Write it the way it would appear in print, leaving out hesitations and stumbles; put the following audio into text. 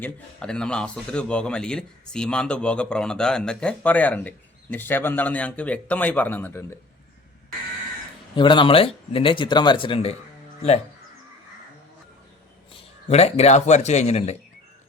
അതിനെ നമ്മൾ ആസൂത്രിത ഉപഭോഗം അല്ലെങ്കിൽ സീമാന്ത ഉപഭോഗ പ്രവണത എന്നൊക്കെ പറയാറുണ്ട്. നിക്ഷേപം എന്താണെന്ന് ഞങ്ങൾക്ക് വ്യക്തമായി പറഞ്ഞു തന്നിട്ടുണ്ട്. ഇവിടെ നമ്മൾ ഇതിന്റെ ചിത്രം വരച്ചിട്ടുണ്ട് അല്ലേ? ഇവിടെ ഗ്രാഫ് വരച്ച് കഴിഞ്ഞിട്ടുണ്ട്.